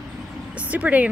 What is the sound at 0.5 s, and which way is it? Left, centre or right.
Speech, right.